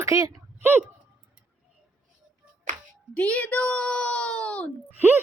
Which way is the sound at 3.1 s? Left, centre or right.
Centre.